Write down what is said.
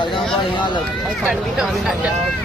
कर दिया।